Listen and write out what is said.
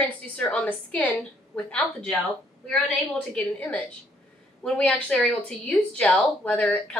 Transducer on the skin without the gel, we are unable to get an image. When we actually are able to use gel, whether it